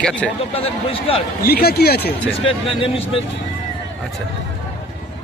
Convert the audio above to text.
ঠিক আছে। মতলবটা পরিষ্কার। লেখা কি আছে? Mismatch, name mismatch. আচ্ছা।